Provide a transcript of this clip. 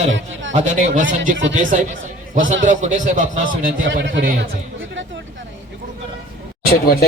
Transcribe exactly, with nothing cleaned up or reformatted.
आदरणीय वसंतजी कुटे साहेब, वसंतराव कुटे साहेब, आपणास विनंती, आपण पुढे यायचे. शेठ वंडे.